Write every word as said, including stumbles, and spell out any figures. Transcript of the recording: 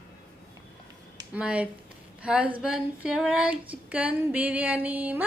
My husband favorite chicken biryani.